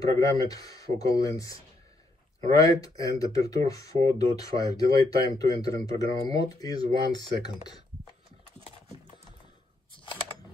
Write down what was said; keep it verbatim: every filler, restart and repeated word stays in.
Programmed focal length right and aperture four point five. Delay time to enter in program mode is one second.